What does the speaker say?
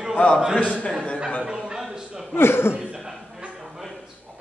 I appreciate that, but. All other stuff.